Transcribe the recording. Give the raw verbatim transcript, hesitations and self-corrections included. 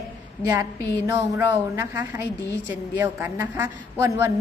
ญาติพี่น้องเรานะคะให้ดีเช่นเดียวกันนะคะวันวัน